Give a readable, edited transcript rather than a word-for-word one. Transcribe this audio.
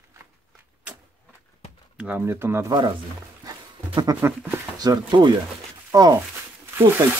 Dla mnie to na dwa razy. Żartuję. O, tutaj.